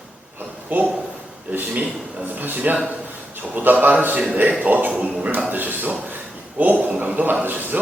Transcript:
받고 열심히 연습하시면 저보다 빠른 시일 내에 더 좋은 몸을 만드실 수 있고 건강도 만드실 수.